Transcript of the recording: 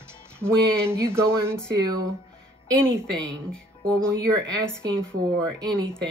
When you go into anything or when you're asking for anything.